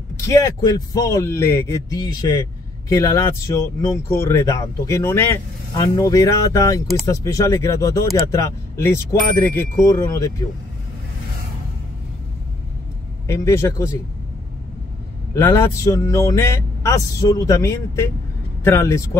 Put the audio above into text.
Chi è quel folle che dice che la Lazio non corre tanto, che non è annoverata in questa speciale graduatoria tra le squadre che corrono di più? E invece è così. La Lazio non è assolutamente tra le squadre.